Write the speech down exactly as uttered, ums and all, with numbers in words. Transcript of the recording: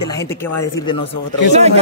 La gente qué va a decir de nosotros.